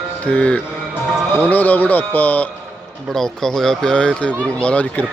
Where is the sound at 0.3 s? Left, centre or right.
Left.